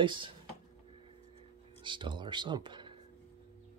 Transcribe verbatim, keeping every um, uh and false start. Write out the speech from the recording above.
Install our sump.